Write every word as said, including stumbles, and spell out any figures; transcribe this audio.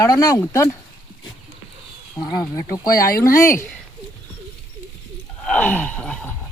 દાડો ના ઊંઘતો ને. મારા બેટો કોઈ આવ્યું નહીં.